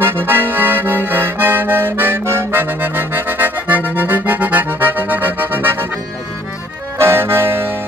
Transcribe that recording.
(no speech)